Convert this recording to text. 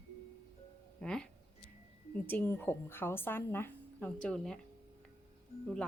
นะ จริงๆผมเขาสั้นนะน้องจูนเนี่ย ดู